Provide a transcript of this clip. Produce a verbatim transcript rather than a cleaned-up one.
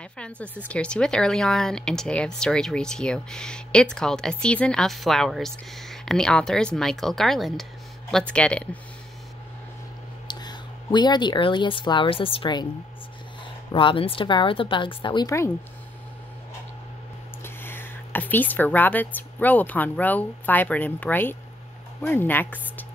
Hi friends, this is Kirsty with EarlyON, and today I have a story to read to you. It's called A Season of Flowers, and the author is Michael Garland. Let's get in. We are the earliest flowers of spring. Robins devour the bugs that we bring. A feast for rabbits, row upon row, vibrant and bright. We're next.